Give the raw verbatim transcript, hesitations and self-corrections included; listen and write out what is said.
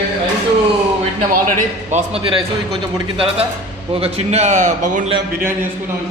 Rice పెట్టినాం already, basmati rice. కొంచెం ఉడికిన తర్వాత ఒక చిన్న బగోన్లో బిర్యానీ చేసుకున్నాం.